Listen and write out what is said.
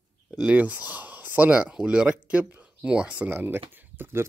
اللي صنع واللي ركب مو أحسن عنك، تقدر.